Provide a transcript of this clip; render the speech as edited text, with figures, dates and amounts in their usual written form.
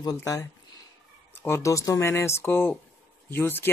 बोलता है। और दोस्तों मैंने इसको यूज़ किया।